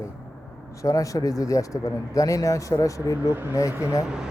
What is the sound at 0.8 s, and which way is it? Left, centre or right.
Speech, left.